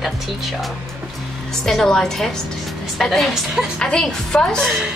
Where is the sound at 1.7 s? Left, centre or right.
Centre.